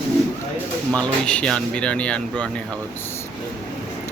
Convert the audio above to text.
Malaysian biryani and biryani house.